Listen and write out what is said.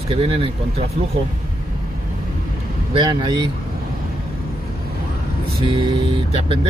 Que vienen en contraflujo. Vean ahí. Si te apendejas.